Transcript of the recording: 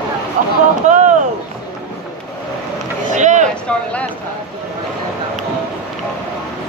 Oh! Shoot! I started last time.